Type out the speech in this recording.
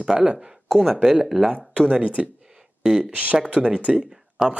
Qu'on appelle la tonalité. Et chaque tonalité